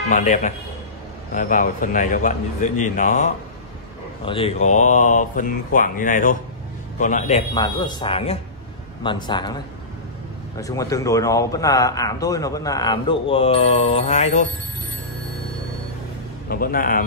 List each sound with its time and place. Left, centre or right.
0.1 s speech: left
4.3 s a man's voice: left
10.6 s a man's voice: centre
16.4 s a man's voice: left